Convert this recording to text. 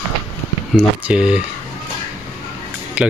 No ces dlawj.